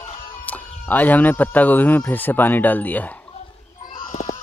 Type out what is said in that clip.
आज हमने पत्ता गोभी में फिर से पानी डाल दिया है।